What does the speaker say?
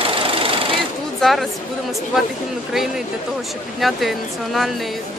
Ми тут зараз будемо співати гімн України для того, щоб підняти національний